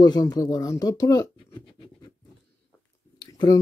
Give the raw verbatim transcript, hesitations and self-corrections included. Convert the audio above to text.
Sempre quarantatré.